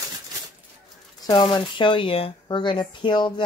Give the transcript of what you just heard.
So I'm going to show you. We're going to peel the